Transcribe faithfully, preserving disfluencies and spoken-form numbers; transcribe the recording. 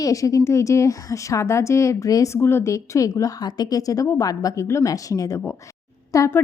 এসে কিন্তু এই যে সাদা যে ড্রেসগুলো দেখছো, এগুলো হাতে কেচে দেবো, বাদ বাকিগুলো মেশিনে দেবো। তারপর।